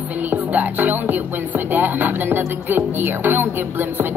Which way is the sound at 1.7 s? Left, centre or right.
Right.